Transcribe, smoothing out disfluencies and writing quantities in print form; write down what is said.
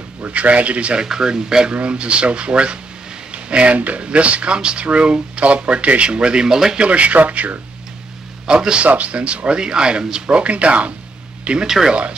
Where tragedies had occurred in bedrooms and so forth. And this comes through teleportation, where the molecular structure of the substance or the item is broken down, dematerialized.